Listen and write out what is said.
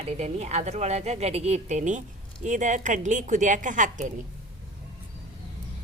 ಮಾಡಿದೇನಿ, ಅದ್ರೊಳಗೆ ಗಡಿಗೆ ಇಟ್ಟೇನಿ. ಇದು ಕಡ್ಲಿ ಕುದಿಯಾಕ ಹಾಕೇನಿ.